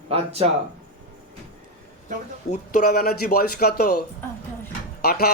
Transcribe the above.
আচ্ছা, উত্তরা ব্যানার্জি বয়স কত? 28।